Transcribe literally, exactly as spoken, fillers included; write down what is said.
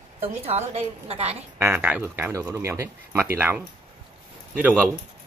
Giống như chó thôi, đây là cái này. À cái cái đầu gấu đầu mèo thế. Mặt thì láo như đầu gấu.